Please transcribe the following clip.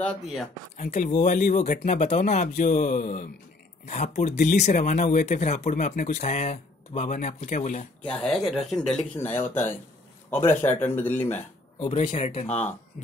दिया। अंकल वो वाली वो घटना बताओ ना आप, जो हापुड़ दिल्ली से रवाना हुए थे, फिर हापुड़ में आपने कुछ खाया तो बाबा ने आपको क्या बोला? क्या है कि रशियन डेलीगेशन आया होता है ओबरा शेराटन में, दिल्ली में। ओबरा शेराटन। हाँ।